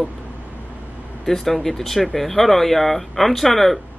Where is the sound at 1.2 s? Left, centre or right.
Centre.